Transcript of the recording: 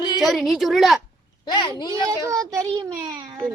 சரி, நீ சொல்லுல. நீ ஏதோ தெரியுமே.